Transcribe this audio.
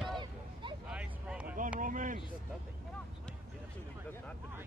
Nice, Roman. Well done, Roman. He does nothing. He absolutely does not contribute.